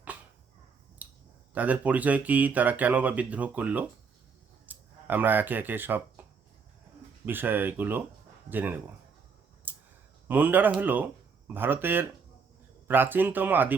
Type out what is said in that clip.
তাদের পরিচয় কি, তারা কেন বা বিদ্রোহ করলো, আমরা একে একে সব বিষয়গুলো জেনে নেব। মুন্ডারা হলো ভারতের প্রাচীনতম।